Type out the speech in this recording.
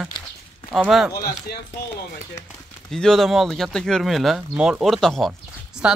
Ammo bolasi ham sog'lom aka. Videoda molni katta ko'rmanglar. Mol o'rta hol.